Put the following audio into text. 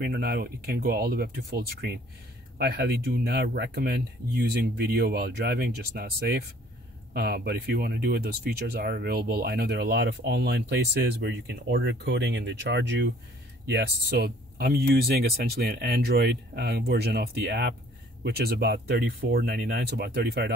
Screen or not, it can go all the way up to full screen. I highly do not recommend using video while driving, just not safe. But if you want to do it, those features are available. I know there are a lot of online places where you can order coding and they charge you. Yes, so I'm using essentially an Android version of the app, which is about $34.99, so about $35.